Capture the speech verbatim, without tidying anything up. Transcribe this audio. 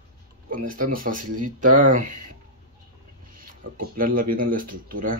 Con esta nos facilita acoplarla bien a la estructura.